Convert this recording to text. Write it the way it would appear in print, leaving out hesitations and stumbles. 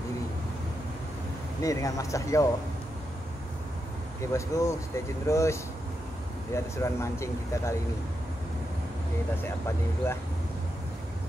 Ini dengan Mas Cahyo. Oke bosku, stay tune terus. Lihat keseruan mancing kita kali ini. Oke, kita siap pancing dulu ah.